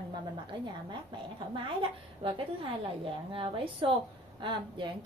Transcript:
Mà mình mặc ở nhà mát mẻ thoải mái đó. Và cái thứ hai là dạng váy xô, dạng.